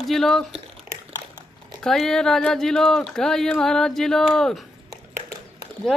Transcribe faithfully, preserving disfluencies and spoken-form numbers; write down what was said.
जी लोग खाइए, राजा जी लोग खाइए, महाराज जी लोग। जय।